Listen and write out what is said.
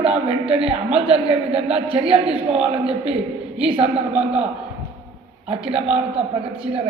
కూడా వెంటనే అమలు జరిగే విధంగా చర్యలు తీసుకోవాలని చెప్పి ఈ సందర్భంగా అఖిల భారత ప్రగతిశీల.